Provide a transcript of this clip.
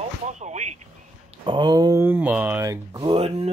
Almost a week. Oh my goodness.